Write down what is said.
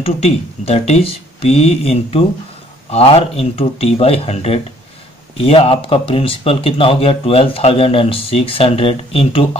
Into T, that is P into R into T by 100। ये आपका principal कितना हो गया 12,600 इंटू।